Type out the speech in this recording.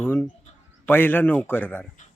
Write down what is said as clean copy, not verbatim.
पहिला नोकरदार.